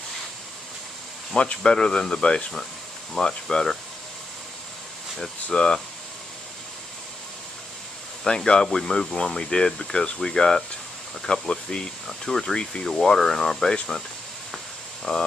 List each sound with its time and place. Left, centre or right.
1.3 s speech: centre
5.5 s speech: centre
8.2 s speech: centre
15.1 s speech: left